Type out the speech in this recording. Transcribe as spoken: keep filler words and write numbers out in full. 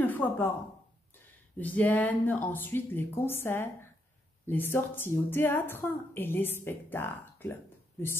Fois par an. Viennent ensuite les concerts, les sorties au théâtre et les spectacles. Le